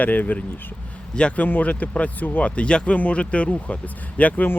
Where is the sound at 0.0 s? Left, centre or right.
Left.